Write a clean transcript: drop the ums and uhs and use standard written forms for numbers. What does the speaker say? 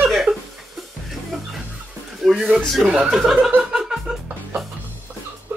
お湯が強まってた。